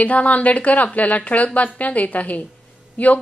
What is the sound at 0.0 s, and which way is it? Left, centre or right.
Speech, left.